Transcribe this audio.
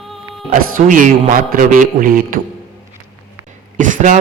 ಅಸೂಯೆಯು ಮಾತ್ರವೇ ಉಳಿಯಿತು. ಇಸ್ರಾ.